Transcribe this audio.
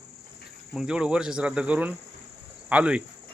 मग तेवढं वर्ष श्राद्ध करून आलोय.